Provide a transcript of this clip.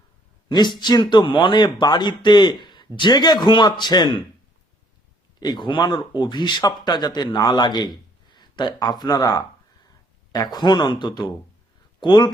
নিশ্চিন্ত মনে বাড়িতে জেগে ঘুমাচ্ছেন। এই ঘুমানোর অভিশাপটা যাতে না লাগে, তাই আপনারা এখন অন্তত।